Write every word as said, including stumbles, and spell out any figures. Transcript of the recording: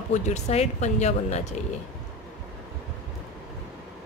Opposite side पंजा बनना चाहिए।